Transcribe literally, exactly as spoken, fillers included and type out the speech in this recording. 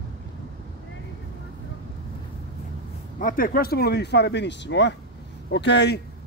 Ma te questo me lo devi fare benissimo, eh? Ok?